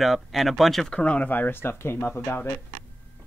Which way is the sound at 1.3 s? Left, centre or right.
Left.